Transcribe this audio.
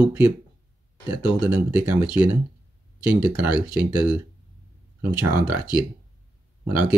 រូបភាពតាក់ទងទៅនឹងប្រទេសកម្ពុជាហ្នឹងចេញទៅក្រៅចេញទៅក្នុងឆាកអន្តរជាតិមិនឲ្យគេ។